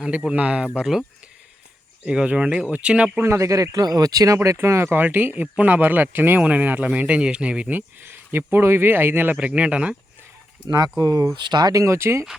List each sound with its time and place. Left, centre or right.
0.0 s speech: centre
0.8 s speech: centre
2.0 s speech: centre
3.2 s speech: right
3.8 s speech: right
4.4 s speech: right; by 7.8 s centre
7.8 s speech: right
9.4 s speech: centre
10.7 s speech: right
11.3 s speech: right
11.7 s speech: right